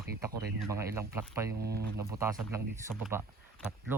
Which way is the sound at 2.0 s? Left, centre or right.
Centre.